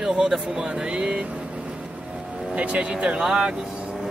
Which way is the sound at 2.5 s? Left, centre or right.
Right.